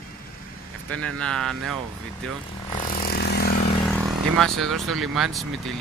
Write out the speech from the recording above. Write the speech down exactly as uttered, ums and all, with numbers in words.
Αυτό είναι ένα νέο βίντεο. Είμαστε εδώ στο λιμάνι της Μυτιλήνης.